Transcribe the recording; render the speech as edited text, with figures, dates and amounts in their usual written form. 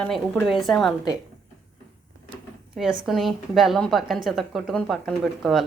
ఇప్పుడు వేసాము అంతే. వేసుకుని బెల్లం పక్కన చితక్కొట్టుకుని పక్కన పెట్టుకోవాలి.